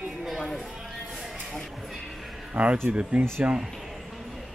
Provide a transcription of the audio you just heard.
LG 的冰箱。